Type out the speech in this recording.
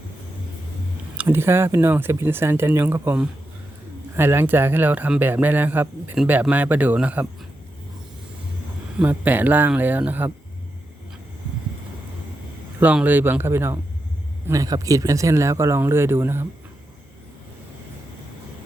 สวัสดีครับพี่น้องเสพินซานจันยงครับผม หลังจากที่เราทำแบบได้แล้วครับ เป็นแบบไม้ประดู่นะครับ มาแปะล่างแล้วนะครับ ลองเลยบังครับพี่น้อง นะครับขีดเป็นเส้นแล้วก็ลองเลื่อยดูนะครับ